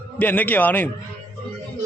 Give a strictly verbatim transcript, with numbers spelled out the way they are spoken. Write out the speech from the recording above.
બેનને કહેવાનું એમ.